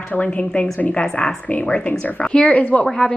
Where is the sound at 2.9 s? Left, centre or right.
Centre.